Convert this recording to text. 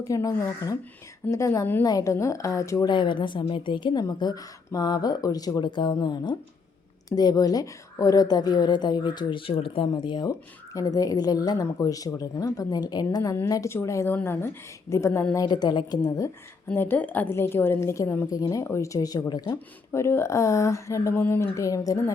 ഉണ്ടോ എന്ന് നോക്കണം. എന്നിട്ട് നന്നായിട്ടൊന്ന് ചൂടായി വരുന്ന സമയത്തേക്ക് നമുക്ക് മാവ് ഒഴിച്ച് കൊടുക്കാവുന്നതാണ്. ഇതേപോലെ ഓരോ തവി ഓരോ തവി വെച്ച് ഒഴിച്ച് കൊടുത്താൽ മതിയാവും. ഞാനിത് ഇതിലെല്ലാം നമുക്ക് ഒഴിച്ച് കൊടുക്കണം. അപ്പം എണ്ണ നന്നായിട്ട് ചൂടായതുകൊണ്ടാണ് ഇതിപ്പം നന്നായിട്ട് തിളയ്ക്കുന്നത്. എന്നിട്ട് അതിലേക്ക് ഓരോന്നിലേക്ക് നമുക്കിങ്ങനെ ഒഴിച്ചൊഴിച്ച് കൊടുക്കാം. ഒരു 2-3 മിനിറ്റ് കഴിയുമ്പോഴത്തേനും.